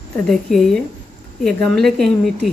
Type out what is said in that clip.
तो देखिए ये गमले के ही मिट्टी।